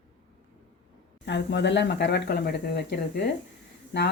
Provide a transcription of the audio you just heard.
அதுக்கு முதல்ல நம்ம கருவாட்டு குழம்பு எடுக்க வைக்கிறதுக்கு நான்.